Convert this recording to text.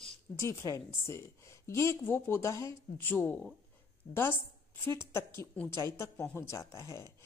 जी friends, ये एक वो पौधा है जो 10 फीट तक की ऊंचाई तक पहुंच जाता है।